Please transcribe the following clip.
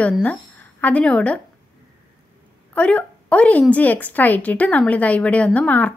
ഒന്ന് അതിനോട് ഒരു ഇഞ്ച് എക്സ്ട്രാ ഇട്ടിട്ട് നമ്മളിതാ ഇവിടെ ഒന്ന് മാർക്ക്.